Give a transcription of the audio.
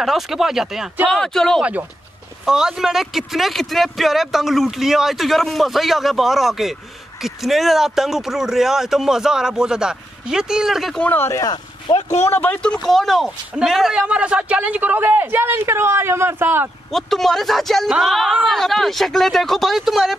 उसके पास जाते हैं। चलो चलो आ जाओ। आज मैंने कितने कितने प्यारे पतंग लूट लिए, आज तो यार मजा ही आ गया बाहर आके। कितने ज्यादा पतंग ऊपर उड़ रहे हैं, आज तो मजा आ रहा है बहुत ज्यादा। ये तीन लड़के कौन आ रहे हैं? और कौन है भाई, तुम कौन हो? मेरे हमारे साथ चैलेंज करोगे? चैलेंज करो आज हमारे साथ। वो तुम्हारे साथ चैलेंज? हाँ, अपनी शक्लें देखो भाई, तुम्हारे।